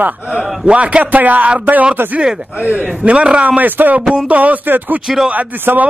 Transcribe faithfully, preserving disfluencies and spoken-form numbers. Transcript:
Waa ka tagaa arday horta sideeda. Niman raamaystay oo buundo hoosteed ku jira oo Addis Ababa.